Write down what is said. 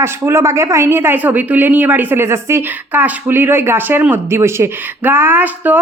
কাশফুলও বাগে পাইনি, তাই ছবি তুলে নিয়ে বাড়ি চলে যাচ্ছি। কাশফুলির ওই ঘাসের মধ্যে বসে ঘাস তো।